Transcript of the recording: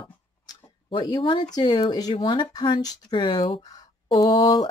What you want to do is you want to punch through all